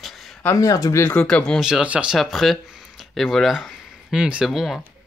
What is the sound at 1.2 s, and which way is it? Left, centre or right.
Speech, centre.